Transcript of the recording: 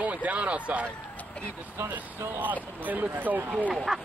Going down outside. Dude, the sun is so awesome. It looks so cool.